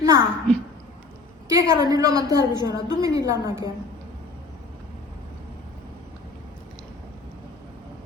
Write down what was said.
না, কে কারো নিল আমার দেওয়ার বিষয় না, তুমি নিলা না কেন?